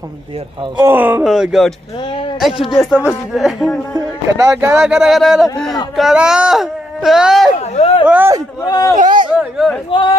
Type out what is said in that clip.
From their house. Oh my God. Actually, ꯀꯅꯥ, ꯀꯅꯥ, ꯀꯅꯥ, ꯀꯅꯥ, ꯀꯅꯥ? Hey! Hey! Hey!